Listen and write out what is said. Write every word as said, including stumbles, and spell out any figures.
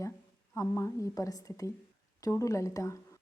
అమ్మ ఈ పరిస్థితి చూడు లలిత.